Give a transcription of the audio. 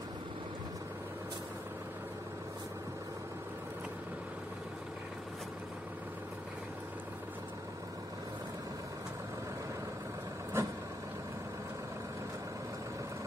(no speech)